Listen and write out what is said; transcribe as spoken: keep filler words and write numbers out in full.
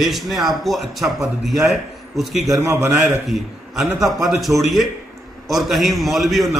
देश ने आपको अच्छा पद दिया है, उसकी गरिमा बनाए रखिए, अन्यथा पद छोड़िए और कहीं मौलवी और।